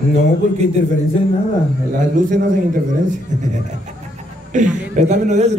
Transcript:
No, porque interferencia es nada. Las luces no hacen interferencia. Está menos de eso.